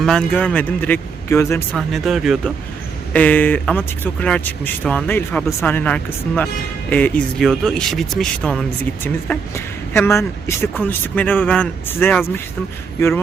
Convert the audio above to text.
Ben görmedim. Direkt gözlerim sahnede arıyordu. Ama TikToker'lar çıkmıştı o anda. Elif abla sahnenin arkasında izliyordu. İşi bitmişti onun biz gittiğimizde. Hemen işte konuştuk. Merhaba, ben size yazmıştım. Yoruma.